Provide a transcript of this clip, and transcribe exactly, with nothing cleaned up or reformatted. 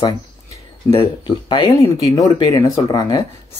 இந்த டயலினுக்கு இன்னொரு பேர் என்ன சொல்றாங்க?